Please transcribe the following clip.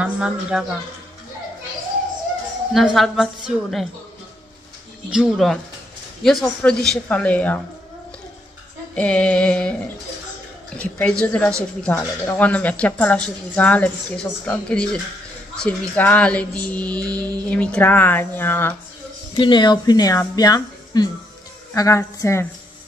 Mamma mia, raga, una salvazione, giuro. Io soffro di cefalea, che è peggio della cervicale, però quando mi acchiappa la cervicale, perché soffro anche di cervicale, di emicrania, più ne ho più ne abbia. Ragazze,